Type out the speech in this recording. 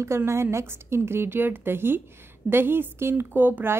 करना है next ingredient दही। दही स्किन को ब्राइट।